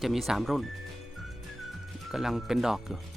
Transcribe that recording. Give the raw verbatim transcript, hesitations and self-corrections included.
จะมี สาม รุ่น กำลังเป็นดอกอยู่